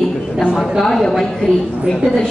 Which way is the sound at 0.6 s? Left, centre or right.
Centre.